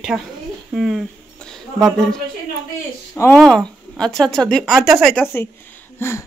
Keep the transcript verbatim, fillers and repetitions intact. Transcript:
হুম বাপের। ও আচ্ছা আচ্ছা, আইতাছি আইতাছি।